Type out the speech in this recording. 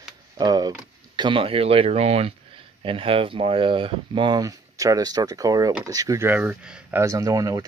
Come out here later on and have my mom try to start the car up with a screwdriver as I'm doing it with